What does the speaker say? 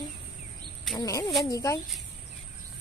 Mạnh mẽ lên gì coi.